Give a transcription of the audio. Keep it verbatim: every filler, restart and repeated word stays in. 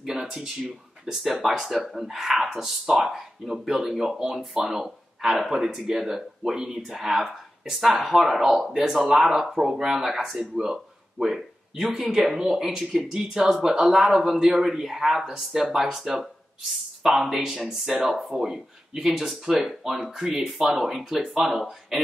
Gonna teach you the step-by-step on how to start, you know, building your own funnel, how to put it together, what you need to have. It's not hard at all. There's a lot of program, like I said, will where you can get more intricate details, but a lot of them, they already have the step-by-step foundation set up for you. You can just click on create funnel and click funnel, and